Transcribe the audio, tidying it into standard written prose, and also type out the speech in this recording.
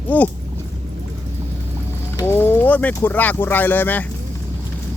อู้ โอ้ยไม่ขุดรากขุดไรเลยไหม